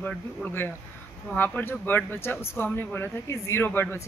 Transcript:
Bird भी उड़ गया। वहाँ पर जो बर्ड बचा उसको हमने बोला था कि ज़ीरो बर्ड बचे।